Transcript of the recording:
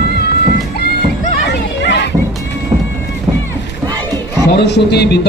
Saraswati Vidya.